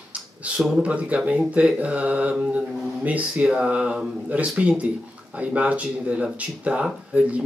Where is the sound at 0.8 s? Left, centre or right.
Centre.